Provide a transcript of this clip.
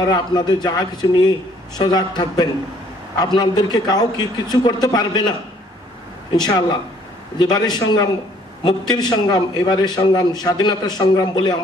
আপনাদের যা কিছু নিয়ে সজাগ থাকবেন, আপনাদেরকে কাউ কি কিছু করতে পারবে না ইনশাআল্লাহ। এবারের সংগ্রাম মুক্তির সংগ্রাম, এবারের সংগ্রাম স্বাধীনতার সংগ্রাম বলে।